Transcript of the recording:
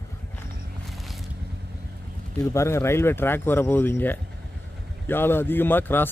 இது பாருங்கள், railway track வரப்போகுது இங்கே. யாரும் அதிகமாக கிராஸ்.